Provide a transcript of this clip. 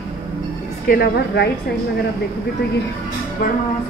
इसके अलावा right side में अगर आप देखोगे तो ये बड़ा।